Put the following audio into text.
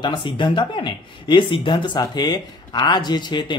પોતાના સિદ્ધાંત આપ્યા ને, એ સિદ્ધાંત સાથે આ જે છે તે.